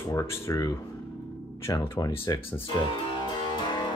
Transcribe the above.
Works through channel 26 instead.